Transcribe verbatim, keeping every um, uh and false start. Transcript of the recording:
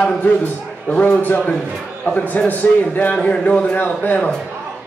Driving through the, the roads up in, up in Tennessee and down here in northern Alabama.